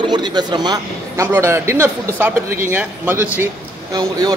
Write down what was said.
குருமூர்த்தி பேசுகிறோம்மா. நம்மளோட dinner food சாப்பிட்டுட்டு இருக்கீங்க, மகிழ்ச்சி.